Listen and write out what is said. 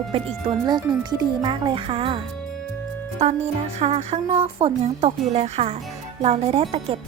เป็นอีกตัวเลือกหนึ่งที่ดีมากเลยค่ะ ตอนนี้นะคะข้างนอกฝนยังตกอยู่เลยค่ะ เราเลยได้แต่เก็บ